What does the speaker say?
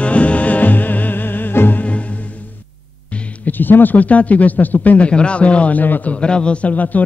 E ci siamo ascoltati questa stupenda canzone, bravo Salvatore.